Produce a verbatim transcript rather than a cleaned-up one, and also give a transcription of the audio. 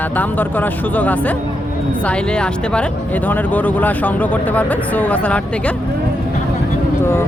দাম দর করার সুযোগ আছে, চাইলে আসতে পারেন, এই ধরনের গরুগুলা সংগ্রহ করতে পারবেন চৌগাছার হাট থেকে। তো।